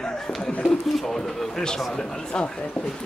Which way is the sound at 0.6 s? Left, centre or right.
Centre.